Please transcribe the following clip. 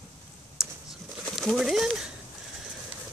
So put the board in.